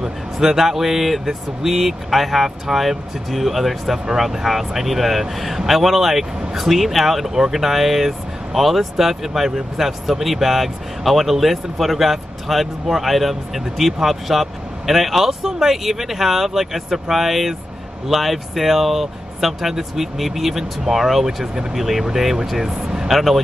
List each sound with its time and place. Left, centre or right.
0.0 s speech: centre
22.8 s vehicle: centre
23.1 s speech: centre